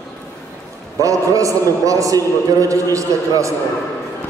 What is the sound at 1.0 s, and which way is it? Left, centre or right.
A man's voice, right.